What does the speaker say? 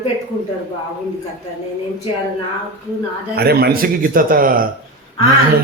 పెట్టుకుంటారు. బాగుంది కథ. నేనేం చేయాలి? నాకు నా అరే మనిషికి గిత్త.